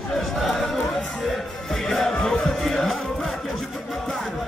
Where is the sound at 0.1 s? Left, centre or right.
Centre.